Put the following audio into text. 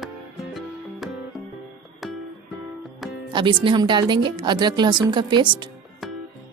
अब इसमें हम डाल देंगे अदरक लहसुन का पेस्ट।